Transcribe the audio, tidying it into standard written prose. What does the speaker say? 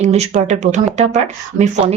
English পার্টের প্রথম একটা পার্ট আমি ফনিক।